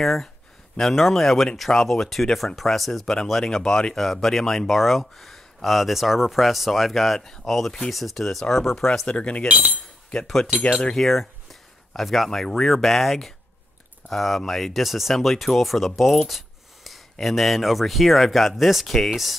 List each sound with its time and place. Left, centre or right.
0.0 s speech: centre
3.4 s speech: centre
9.0 s speech: left
9.5 s speech: right
10.2 s speech: centre